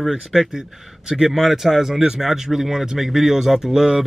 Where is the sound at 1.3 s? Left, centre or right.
Centre.